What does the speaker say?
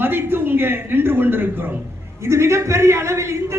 மதித்து இங்கே நின்று கொண்டிருக்கிறோம். இது மிகப்பெரிய அளவில் இந்த.